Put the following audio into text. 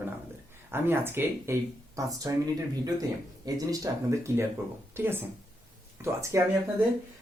না আমাদের। আমি আজকে এই 5-6 মিনিটের ভিডিওতে এই জিনিসটা আপনাদের ক্লিয়ার করব, ঠিক আছে? তো আজকে আমি আপনাদের